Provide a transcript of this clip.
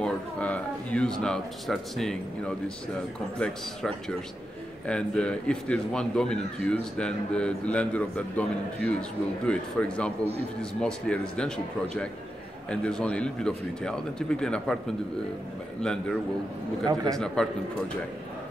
More use now to start seeing these complex structures. And if there's one dominant use, then the lender of that dominant use will do it. For example, if it is mostly a residential project and there's only a little bit of retail, then typically an apartment lender will look at it as an apartment project.